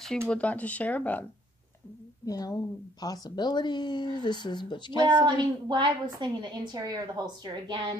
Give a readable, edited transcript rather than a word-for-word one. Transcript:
You would like to share about, you know, possibilities? This is Butch Cassidy. Well, I mean, what I was thinking, the interior of the holster, again,